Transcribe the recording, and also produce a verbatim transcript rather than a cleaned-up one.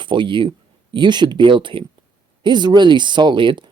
For you, you should build him. He's really solid.